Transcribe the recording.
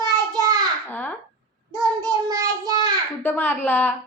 आ? कुठं मारला?